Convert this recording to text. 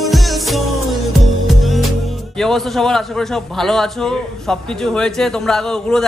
কি অবস্থা সবার? আশা করি সব ভালো আছো। সবকিছু হয়েছে, তোমরা আগে ওগুলো।